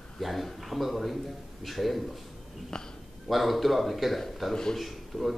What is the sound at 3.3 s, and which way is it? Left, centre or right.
A man's voice, centre.